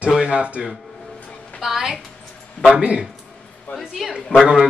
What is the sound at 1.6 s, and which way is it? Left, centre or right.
Speech, centre.